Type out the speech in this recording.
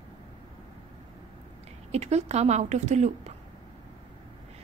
It will come out of the loop.